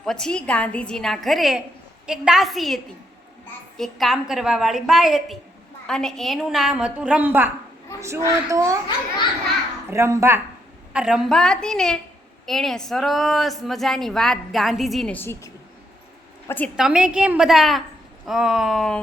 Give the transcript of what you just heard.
પછી ગાંધીજીના ઘરે એક દાસી હતી, એક કામ કરવાવાળી બાઈ હતી અને એનું નામ હતું રંભા. શું હતું? રંભા. આ રંભા હતી ને, એણે સરસ મજાની વાત ગાંધીજીને શીખવી. પછી તમે કેમ બધા